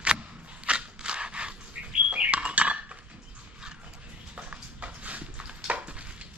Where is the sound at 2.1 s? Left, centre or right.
Right.